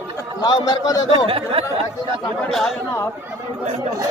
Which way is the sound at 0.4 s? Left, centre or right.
Left.